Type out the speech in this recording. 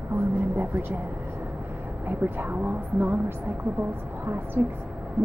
Aluminum beverages, paper towels, non-recyclables, plastics.